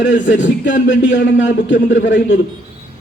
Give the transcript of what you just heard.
രക്ഷിക്കാൻ വേണ്ടിയാണെന്നാണ് മുഖ്യമന്ത്രി പറയുന്നത്.